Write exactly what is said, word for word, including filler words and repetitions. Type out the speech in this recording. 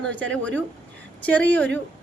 വെച്ചാൽ ഒരു ചെറിയൊരു.